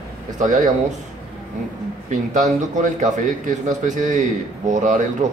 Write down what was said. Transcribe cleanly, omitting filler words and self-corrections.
Estaría, digamos, pintando con el café, que es una especie de borrar el rojo.